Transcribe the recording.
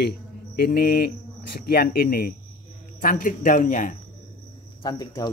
Ini sekian ini. Cantik daunnya. Cantik daun.